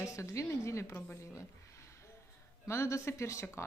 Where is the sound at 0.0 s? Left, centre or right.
Left.